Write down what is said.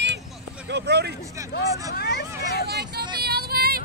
Go, Brody. Go, B, all the way.